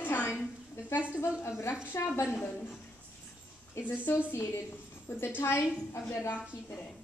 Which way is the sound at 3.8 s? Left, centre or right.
Left.